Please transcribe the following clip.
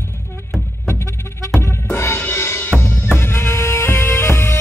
(no speech)